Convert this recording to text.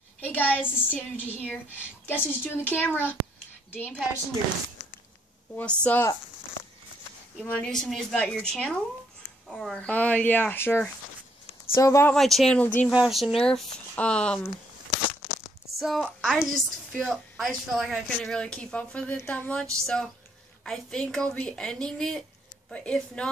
Hey guys, it's Taylor G here. Guess who's doing the camera? Dean Patterson Nerf. What's up? You want to do some news about your channel? Or? Yeah, sure. So about my channel, Dean Patterson Nerf, so I just felt like I couldn't really keep up with it that much, so I think I'll be ending it, but if not,